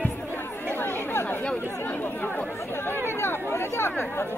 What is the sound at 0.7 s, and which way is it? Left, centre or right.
Chatter, left.